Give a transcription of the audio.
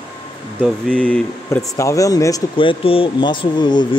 Да ви представям нещо, което масово.